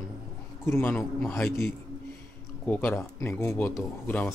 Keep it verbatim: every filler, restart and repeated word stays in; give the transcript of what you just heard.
車の、まあ、排気口からね、ゴムボートを膨らま